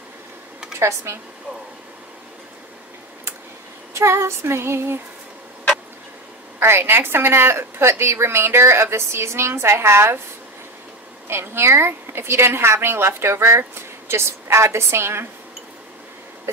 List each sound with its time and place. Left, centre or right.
0.7 s speech: right
3.9 s a woman's voice: right
6.6 s a woman's voice: right
11.2 s a woman's voice: right